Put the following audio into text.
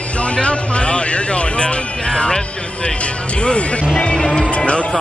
Going down, Spidey. Oh, you're going down. The red's gonna take it. Blue. No.